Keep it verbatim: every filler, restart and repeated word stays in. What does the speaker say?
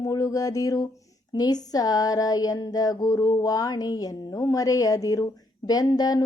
ಮುಳುಗದಿರು. ನಿಸ್ಸಾರ ಎಂದ ಗುರುವಾಣಿಯನ್ನು ಮರೆಯದಿರು. ಬೆಂದನು.